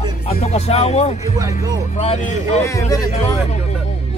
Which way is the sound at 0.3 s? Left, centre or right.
Left.